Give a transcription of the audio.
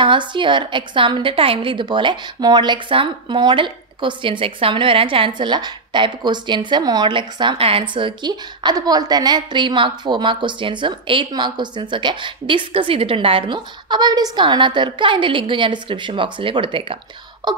Last year എക്സാമിന്റെ ടൈമിൽ ഇതുപോലെ മോഡൽ ക്വസ്റ്റ്യൻസ്, എക്സാമിന് വരാൻ ചാൻസ് ഉള്ള type questions, model exam answer key, അതുപോലെ തന്നെ 3 മാർക്ക് 4 മാർക്ക് ക്വസ്റ്റ്യൻസും 8 മാർക്ക് ക്വസ്റ്റ്യൻസൊക്കെ ഡിസ്കസ് ചെയ്തിട്ടുണ്ടായിരുന്നു. അപ്പോൾ വീഡിയോസ് കാണാത്തവർക്ക് അതിന്റെ ലിങ്ക് ഞാൻ ഡിസ്ക്രിപ്ഷൻ ബോക്സിൽ കൊടുത്തേക്കാം.